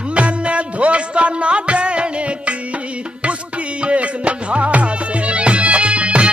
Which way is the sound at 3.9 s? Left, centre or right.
Right.